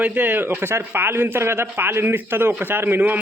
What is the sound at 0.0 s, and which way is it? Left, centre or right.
Speech, right.